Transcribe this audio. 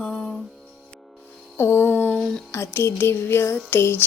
ॐ अतिदिव्य तेज.